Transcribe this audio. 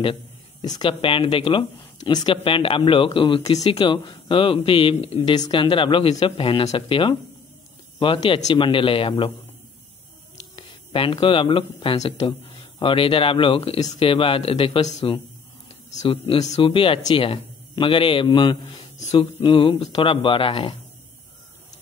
इसका पैंट देख लो, इसका पैंट आप लोग किसी को भी ड्रेस के अंदर आप लोग इसे पहन सकते हो। बहुत ही अच्छी बंडल है, आप लोग पैंट को आप लोग पहन सकते हो। और इधर आप लोग इसके बाद देखो शू भी अच्छी है, मगर ये शू थोड़ा बड़ा है।